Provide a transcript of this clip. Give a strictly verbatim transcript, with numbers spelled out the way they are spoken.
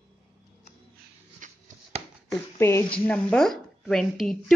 To page number twenty-two.